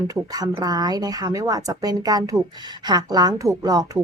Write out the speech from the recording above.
ถูกทำร้ายนะคะ ไม่ว่าจะเป็นการถูกหักหลังถูกหลอกถูก